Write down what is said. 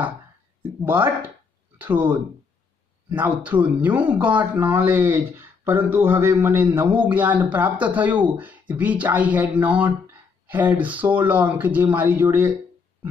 But now through new got knowledge, પરંતુ હવે મને નવું જ્ઞાન પ્રાપ્ત થયું, which I had not had so long, કે જે મારી જોડે.